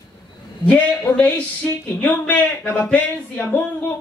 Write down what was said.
Je, umeishi kinyume na mapenzi ya Mungu?